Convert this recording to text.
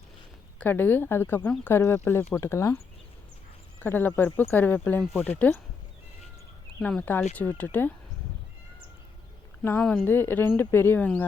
கடுகு, அதுக்கப்புறம் கருவேப்பிலை போட்டுக்கலாம். கடலைப்பருப்பு கருவேப்பிலையும் போட்டுட்டு நம்ம தாளித்து விட்டுட்டு, நான் வந்து 2 பெரிய வெங்காயம்.